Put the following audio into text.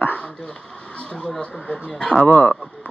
अब।